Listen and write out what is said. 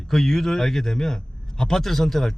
그 이유를 알게 되면 아파트를 선택할